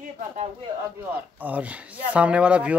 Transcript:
और सामने वाला व्यू।